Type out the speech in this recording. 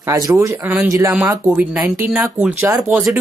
આજરોજ આણંદ જિલ્લામાં કોવિડ-19ના કુલ 4 પોઝિટિવ.